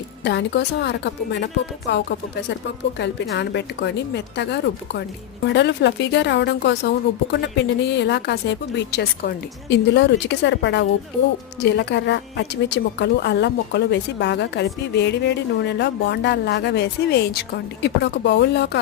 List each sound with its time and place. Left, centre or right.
0.3 s a woman's voice: left